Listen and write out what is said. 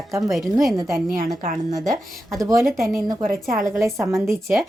വരുന്നു എന്ന് തന്നെയാണ് കാണുന്നത്. അതുപോലെ തന്നെ ഇന്ന് കുറച്ച് ആളുകളെ സംബന്ധിച്ച്